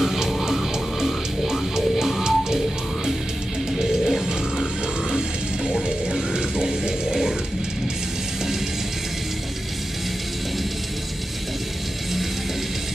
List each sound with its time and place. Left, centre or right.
0.0 s music: centre
3.7 s music: centre
5.7 s music: centre